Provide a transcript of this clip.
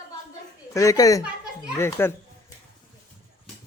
चल, एक घे, चल.